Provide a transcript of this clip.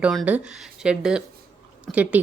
കൊണ്ട് ഷെഡ് കെട്ടി.